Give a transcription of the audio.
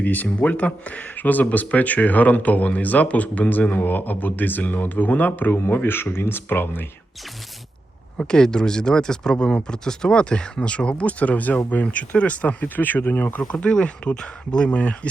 8 вольта, що забезпечує гарантований запуск бензинового або дизельного двигуна при умові, що він справний. Окей, друзі, давайте спробуємо протестувати нашого бустера. Взяв BM400, підключив до нього крокодили. Тут блимає і